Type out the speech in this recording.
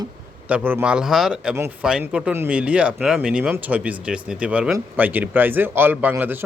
তারপর মালহার এবং fine cotton মিলিয়ে আপনারা minimum 6 piece dress নিতে পারবেন পাইকারি প্রাইসে অল বাংলাদেশে।